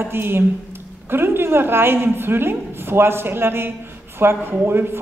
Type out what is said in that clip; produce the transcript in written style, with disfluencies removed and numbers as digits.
Die Gründüngereien im Frühling, vor Sellerie, vor Kohl,